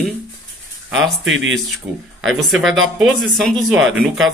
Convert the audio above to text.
Asterístico. Aí você vai dar a posição do usuário. No caso